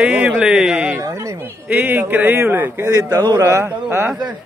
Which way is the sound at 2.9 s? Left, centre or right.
Right.